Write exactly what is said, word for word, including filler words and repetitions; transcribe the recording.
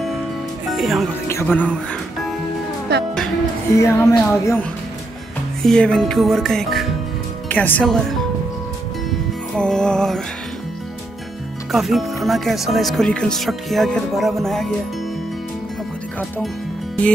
यहाँ का क्या बना हुआ है। यहाँ मैं आ गया हूँ। ये वैंकूवर का एक कैसल है और काफ़ी पुराना कैसल है। इसको रिकंस्ट्रक्ट किया गया, दोबारा बनाया गया है। आपको दिखाता हूँ। ये।